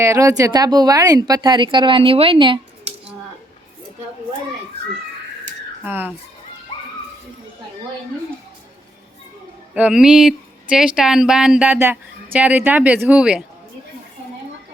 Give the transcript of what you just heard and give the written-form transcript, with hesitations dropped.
રોજે ધાબુ વાળીને પથારી કરવાની હોય ને. હા. મીત, ચેષ્ટા અને બાન દાદા ચારે ધાબે જ હુવે.